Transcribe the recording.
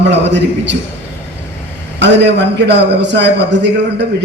നമ്മൾ അവതരിപ്പിച്ചു. അതിൽ വൻകിട വ്യവസായ പദ്ധതികളുണ്ട്.